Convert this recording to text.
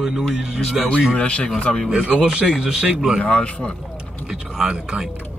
In the weed, you just use that weed. That shake on top of your weed. It's the whole shake. It's a shake blunt. High as fuck. Get you high as a kite.